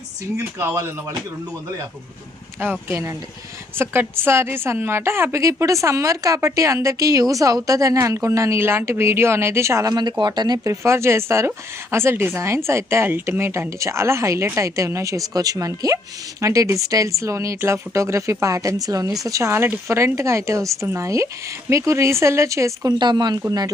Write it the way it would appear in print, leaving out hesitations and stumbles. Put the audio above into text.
Single కావాలన్న వాళ్ళకి 250 పడుతుంది. ఓకేనండి. సో కట్ సారీస్ అన్నమాట. హ్యాపీగా ఇప్పుడు సమ్మర్ కాబట్టి అందరికీ యూస్ అవుతుందని అనుకున్నాను. ఇలాంటి వీడియో అనేది చాలామంది కాటనే ప్రిఫర్ చేస్తారు. అసలు డిజైన్స్ అయితే అల్టిమేట్ అండి, చాలా హైలైట్ అయితే ఉన్నాయి, చూసుకోవచ్చు మనకి. అంటే డిజిటల్స్లోని ఇట్లా ఫోటోగ్రఫీ ప్యాటర్న్స్లోని, సో చాలా డిఫరెంట్గా అయితే వస్తున్నాయి. మీకు రీసెల్లర్ చేసుకుంటాము అనుకున్నట్లు.